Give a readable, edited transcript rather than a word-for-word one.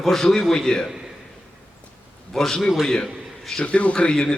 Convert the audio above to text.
Важливо є, що ти українець.